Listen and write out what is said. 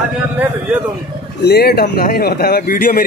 Late हम नहीं होता है वीडियो मेरी।